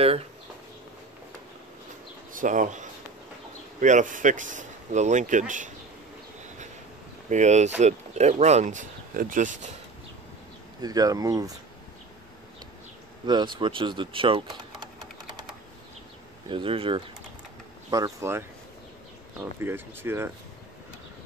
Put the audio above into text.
There. So we gotta fix the linkage because it runs. It just, he's gotta move this, which is the choke. Because there's your butterfly. I don't know if you guys can see that.